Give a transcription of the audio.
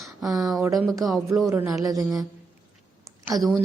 உடம்புக்கு அவ்வளோ ஒரு நல்லதுங்க. அதுவும்.